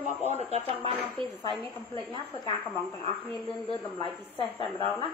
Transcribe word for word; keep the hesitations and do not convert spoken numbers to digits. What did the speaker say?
បងប្អូនដែលគាត់ចង់បាននំពីសរសៃមាសកុំភ្លេចណាធ្វើការកម្មង់ទាំងអស់គ្នាលឿនលឿនតម្លៃពិសេសតែម្ដងណា។